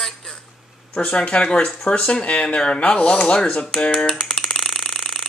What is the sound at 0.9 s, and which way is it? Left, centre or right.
Speech, left.